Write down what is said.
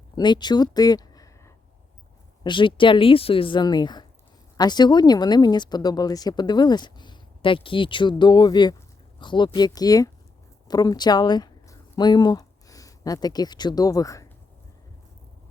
Не чути життя лісу із-за них. А сьогодні вони мені сподобались. Я подивилась, такі чудові хлоп'яки промчали мимо на таких чудових.